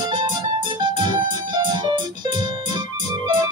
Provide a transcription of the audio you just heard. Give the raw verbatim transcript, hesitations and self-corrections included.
(no speech)